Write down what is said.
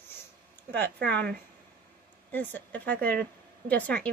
But from this, if I go to just aren't even.